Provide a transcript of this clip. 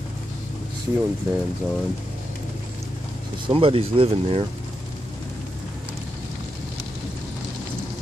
The ceiling fan's on. So somebody's living there.